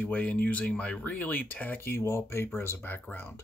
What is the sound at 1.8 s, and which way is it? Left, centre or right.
Speech, left.